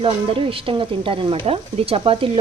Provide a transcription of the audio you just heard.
అందరూ ఇష్టంగా తింటారనమాట. ఇది చపాతీల్లో.